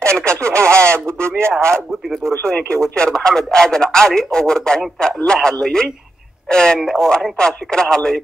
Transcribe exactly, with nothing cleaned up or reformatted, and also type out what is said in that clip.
Kaasi wuxuu ahaa guddoomiyaha guddiga doorashooyinka ee Wajeer, Maxamed Aadan Cali, oo warbaahinta la hadlayay oo arrintaasi kala hadlayay.